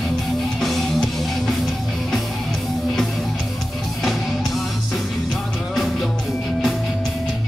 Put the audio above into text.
嘆市嘆響度。